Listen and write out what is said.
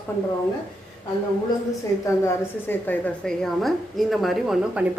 பண்ணுறவங்க அந்த உளுந்து சேர்த்து அந்த அரிசி சேர்த்த இதை செய்யாமல் இந்த மாதிரி ஒன்றும் பண்ணி.